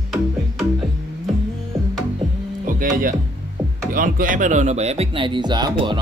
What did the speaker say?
Ok chưa? Thì Onkyo FR N7FX này thì giá của nó.